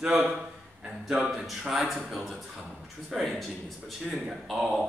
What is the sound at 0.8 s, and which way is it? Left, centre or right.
Speech, centre.